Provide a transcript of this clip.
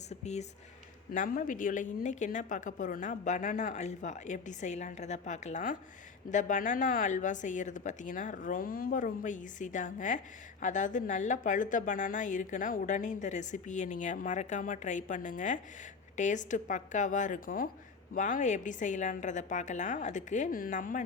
Recipes. நம்ம வீடியோவில் இன்றைக்கி என்ன பார்க்க போகிறோன்னா, பனானா அல்வா எப்படி செய்யலான்றதை பார்க்கலாம். இந்த பனானா அல்வா செய்கிறது பார்த்திங்கன்னா ரொம்ப ரொம்ப ஈஸி தாங்க. அதாவது நல்லா பழுத்த பனானா இருக்குன்னா உடனே இந்த ரெசிபியை நீங்கள் மறக்காமல் ட்ரை பண்ணுங்கள். டேஸ்ட்டு பக்காவாக இருக்கும். வாங்க எப்படி செய்யலான்றதை பார்க்கலாம். அதுக்கு நம்ம